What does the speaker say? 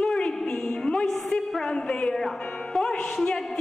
Mori bi, moj si pranvera, pash një.